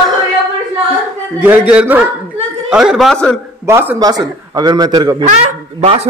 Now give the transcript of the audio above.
गिर गिर नो। अगर बात सुन, बात सुन, बात सुन, अगर मैं तेरे को बात।